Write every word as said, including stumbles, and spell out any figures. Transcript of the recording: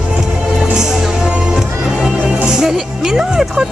Mais, elle est... Mais non, elle est trop